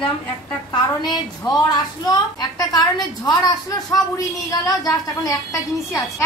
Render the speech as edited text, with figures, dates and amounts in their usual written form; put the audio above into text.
একটা কারণে ঝড় আসলো, একটা কারণে ঝড় আসলো, সব উড়িয়ে নিয়ে গেল। জাস্ট এখন একটা জিনিসই আছে।